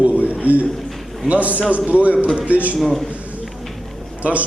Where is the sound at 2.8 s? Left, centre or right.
Centre.